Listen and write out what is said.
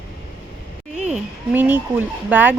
Mini cool bag.